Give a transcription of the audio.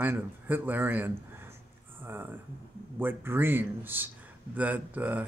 Kind of Hitlerian wet dreams that